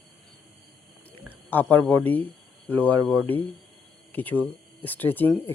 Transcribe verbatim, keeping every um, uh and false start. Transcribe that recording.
আপার body, lower body কিছু stretching.